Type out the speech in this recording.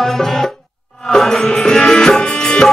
(no speech)